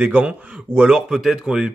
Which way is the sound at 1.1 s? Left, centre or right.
Centre.